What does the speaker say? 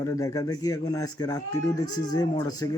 দেখা দেখি এখন আজকে রাত্রিরেও দেখছি যে মোটরসাইকেল।